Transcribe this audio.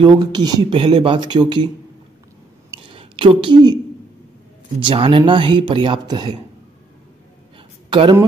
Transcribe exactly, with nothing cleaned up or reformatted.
योग की ही पहले बात क्यों की? क्योंकि जानना ही पर्याप्त है। कर्म।